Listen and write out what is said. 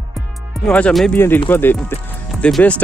Wacha maybe hiyo ndio ilikuwa the best.